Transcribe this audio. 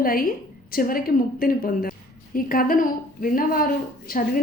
అయి చివరికి ముక్తిని పొందారు. ఈ కథను విన్నవారు, చదివిన.